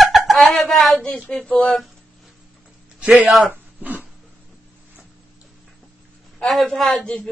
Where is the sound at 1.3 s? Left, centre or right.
Centre.